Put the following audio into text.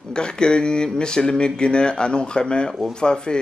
N ngaxakerenyi misilimi, ginɛ anun xɛmɛ, won fafe.